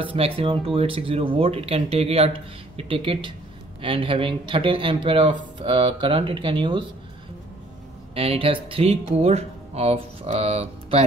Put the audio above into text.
Maximum 2860 volt it can take it, and having 13 ampere of current it can use, and it has 3 core of.